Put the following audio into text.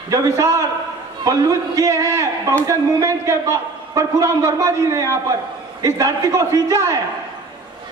जो विचार पल्लुत किए हैं बहुजन मूवमेंट के परशुराम वर्मा जी ने यहाँ पर इस धरती को सींचा है।